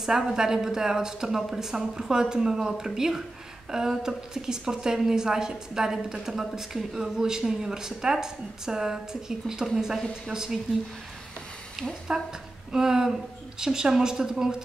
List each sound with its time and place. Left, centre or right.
0.0 s a woman's voice: centre
12.1 s a woman's voice: centre